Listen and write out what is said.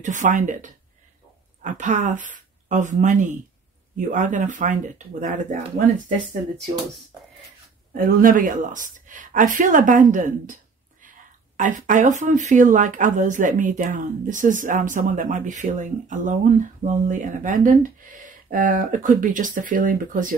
To find it. A path of money. You are going to find it without a doubt. When it's destined, it's yours. It'll never get lost. I feel abandoned. I often feel like others let me down. This is someone that might be feeling alone, lonely, and abandoned. It could be just a feeling because you're